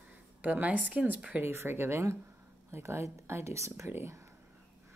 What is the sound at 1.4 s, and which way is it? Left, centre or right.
A woman's voice, right.